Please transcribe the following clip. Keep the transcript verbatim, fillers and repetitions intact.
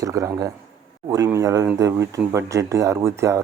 வச்சுருக்கிறாங்க. உரிமையாளர் இந்த வீட்டின் பட்ஜெட்டு அறுபத்தி ஆறு.